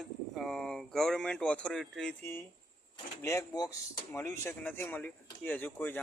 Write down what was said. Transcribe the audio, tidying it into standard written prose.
Government ઓથોરિટીથી black box મળ્યું છે કે નથી મળ્યું એ હજુ કોઈ.